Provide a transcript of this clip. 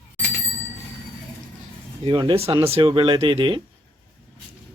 ఇదిగోండి సన్న సేవ్ బిళ్ళ అయితే ఇది.